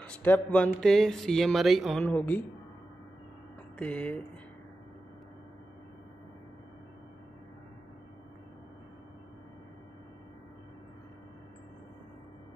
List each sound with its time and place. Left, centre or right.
0.0 s speech: centre
3.7 s speech: centre